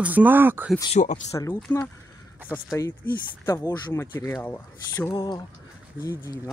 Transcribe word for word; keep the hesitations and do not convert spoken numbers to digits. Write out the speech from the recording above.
Знак, и все абсолютно состоит из того же материала. Все едино.